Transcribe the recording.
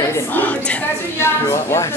Why?